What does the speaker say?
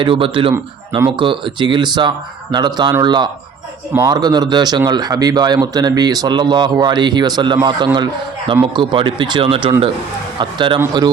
രൂപത്തിലും നമുക്ക് ചികിത്സ നടത്താനുള്ള മാർഗനിർദ്ദേശങ്ങൾ ഹബീബായ മുത്തുനബി സല്ലല്ലാഹു അലൈഹി വസല്ലമ തങ്ങൾ നമുക്ക് പഠിപ്പിച്ചു തന്നിട്ടുണ്ട്. അത്തരം ഒരു